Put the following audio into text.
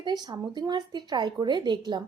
তাই সামুদ্রিক মাছ দিয়ে ট্রাই করে দেখলাম।